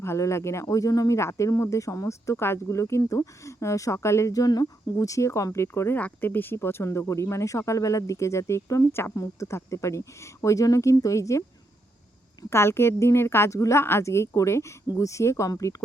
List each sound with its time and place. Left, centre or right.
0.0 s speech: left
6.0 s speech: left
12.5 s speech: left